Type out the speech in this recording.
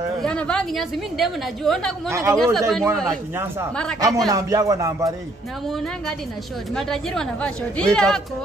Anavaa kinyasa, mimi ni demu najua. Unataka kumuona Ah, wewe kinyasa kwani ushaimwona na wewe? kinyasa? Ama Mara kadhaa. unaambiagwa na ambari? Namuonanga hadi na short. Matajiri wanavaa short. Ile yako.